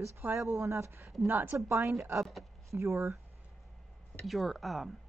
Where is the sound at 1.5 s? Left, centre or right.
Right.